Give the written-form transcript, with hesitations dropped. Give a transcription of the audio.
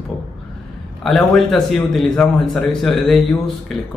Poco. A la vuelta sí utilizamos el servicio de Day Use que les